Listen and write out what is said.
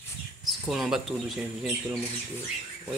Esculamba tudo, gente. Gente, pelo amor de Deus. Olha.